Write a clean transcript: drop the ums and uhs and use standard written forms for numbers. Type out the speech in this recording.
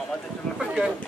Perché?